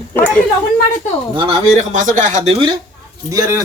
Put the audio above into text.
ওরা লবণ মারে তো। না না, আমি এরকম মাছের গায়ে হাত দেবি রে দিয়ে।